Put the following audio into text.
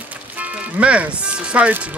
Men's Society.